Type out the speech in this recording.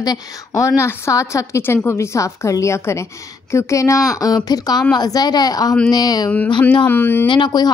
दें और ना साथ साथ किचन को भी साफ़ कर लिया करें, क्योंकि ना फिर काम ज़ाहिर है हमने ना कोई।